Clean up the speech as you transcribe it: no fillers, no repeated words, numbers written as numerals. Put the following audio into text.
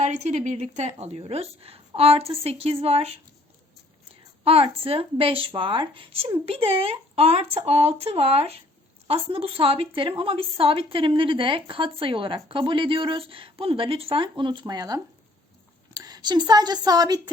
İşaretiyle birlikte alıyoruz. Artı 8 var. Artı 5 var. Şimdi bir de artı 6 var. Aslında bu sabit terim ama biz sabit terimleri de katsayı olarak kabul ediyoruz. Bunu da lütfen unutmayalım. Şimdi sadece sabit